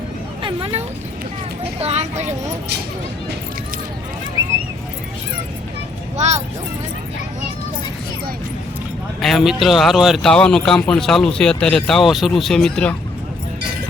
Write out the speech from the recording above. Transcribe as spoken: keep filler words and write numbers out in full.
મને તો આમ પછી હું વાવ, કેવું મસ્ત મસ્ત. અહીંયા મિત્ર હારો હાર તાવાનું કામ પણ ચાલુ છે. અત્યારે તાવો શરૂ છે મિત્ર.